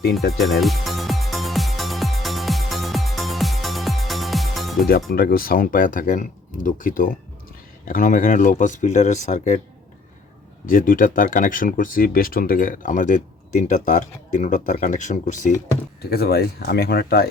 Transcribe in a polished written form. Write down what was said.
তিনটা চ্যানেল। যদি আপনারা কেউ সাউন্ড পায়া থাকেন দুঃখিত। এখন আমি এখানে লো পাস ফিল্টারের সার্কিট যে দুইটা তার কানেকশন করছি, বেস্টন থেকে আমাদের তিনটা তার কানেকশন করছি। ঠিক আছে ভাই, আমি এখন একটা